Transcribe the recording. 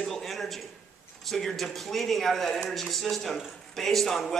Energy. So you're depleting out of that energy system based on